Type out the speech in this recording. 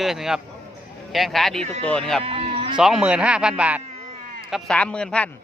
นี่ครับ แข้งขาดีทุกตัวนี่ครับ25,000 บาท กับ30,000